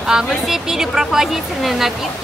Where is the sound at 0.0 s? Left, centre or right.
Centre.